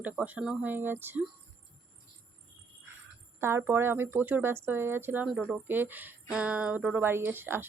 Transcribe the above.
এটা কষানো হয়ে গেছে। তারপরে আমি প্রচুর ব্যস্ত হয়ে গেছিলাম। ডোডো বাড়ি এসে।